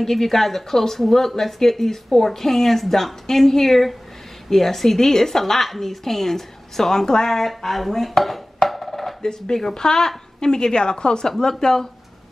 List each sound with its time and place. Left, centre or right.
0.0 s speech: centre
5.4 s speech: centre
7.2 s speech: centre
8.6 s music: centre
9.2 s a woman's voice: left
9.6 s a woman's voice: centre; by 11.2 s left
11.2 s speech: centre